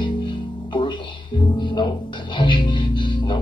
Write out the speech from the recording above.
Brutal. No compassion. No.